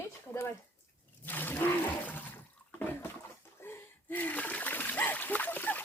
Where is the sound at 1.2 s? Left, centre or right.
Left.